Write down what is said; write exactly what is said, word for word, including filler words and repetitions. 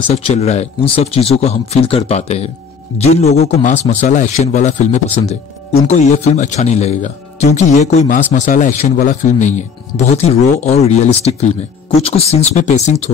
सब चल रहा है, उन सब चीजों को हम फील कर पाते हैं। जिन लोगों को मांस मसाला एक्शन वाला फिल्में पसंद है, उनको ये फिल्म अच्छा नहीं लगेगा, क्योंकि ये कोई मांस मसाला एक्शन वाला फिल्म नहीं है। बहुत ही रॉ और रियलिस्टिक फिल्म है। कुछ कुछ सीन्स में पेसिंग।